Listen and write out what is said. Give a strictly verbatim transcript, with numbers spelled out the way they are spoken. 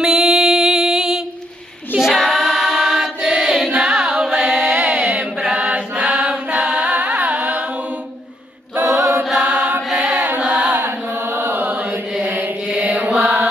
Mim. Já te não lembras, não, não, toda bela noite em que eu